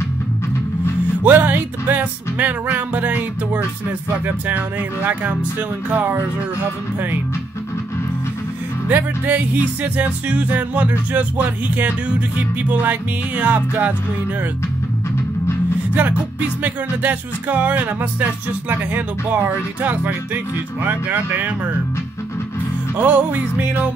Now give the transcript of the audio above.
Well, I ain't the best man around, but I ain't the worst in this fucked up town. Ain't like I'm stealing cars or huffing paint. And every day he sits and stews and wonders just what he can do to keep people like me off God's green earth. He's got a coke peacemaker in the dash of his car and a mustache just like a handlebar, and he talks like he thinks he's white goddamn earth. Oh, he's mean old.